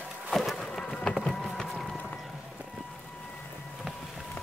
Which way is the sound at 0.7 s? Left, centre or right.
Centre.